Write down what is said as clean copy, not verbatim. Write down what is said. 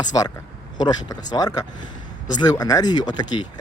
Сварка. Хороша така сварка. Злив енергії отакий.